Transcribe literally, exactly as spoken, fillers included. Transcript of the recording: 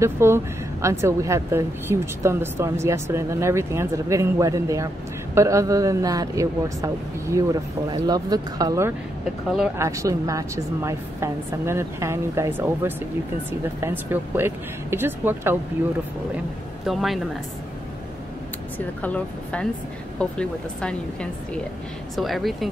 Beautiful until we had the huge thunderstorms yesterday, and then everything ended up getting wet in there. But other than that, it works out beautiful. I love the color. The color actually matches my fence. I'm gonna pan you guys over so you can see the fence real quick. It just worked out beautifully. Don't mind the mess. See the color of the fence? Hopefully with the sun you can see it. So everything